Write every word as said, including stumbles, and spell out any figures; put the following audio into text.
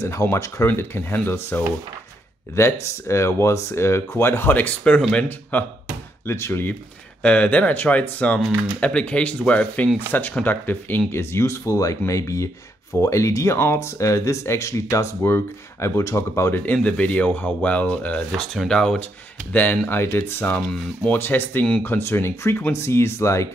And how much current it can handle. So that uh, was uh, quite a hot experiment, literally. Uh, then I tried some applications where I think such conductive ink is useful, like maybe for L E D art. Uh, this actually does work. I will talk about it in the video, how well uh, this turned out. Then I did some more testing concerning frequencies, like